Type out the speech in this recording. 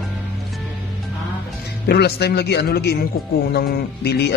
Pero last time lagi ano lagi imong kuko nang dili.